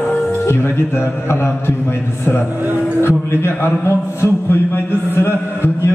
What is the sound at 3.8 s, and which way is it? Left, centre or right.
Music, left.